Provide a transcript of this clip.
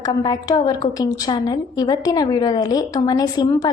Welcome back to our cooking channel. ಇವತ್ತಿನ ವಿಡಿಯೋದಲ್ಲಿ ತುಂಬಾ ಸಿಂಪಲ್.